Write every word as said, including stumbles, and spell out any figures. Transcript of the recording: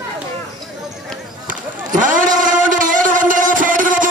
మూడవ రౌండ్ ఏడు వందల యాభై అడుగుల.